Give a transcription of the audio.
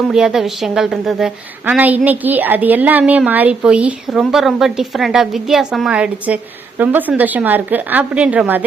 முடியாத விஷயங்கள் இருந்தது. ஆனால் இன்னைக்கு அது எல்லாமே மாறி போய் ரொம்ப ரொம்ப டிஃப்ரெண்ட்டாக வித்தியாசமாக ஆயிடுச்சு. ரொம்ப சந்தோஷமா இருக்கு அப்படின்ற மாதிரி.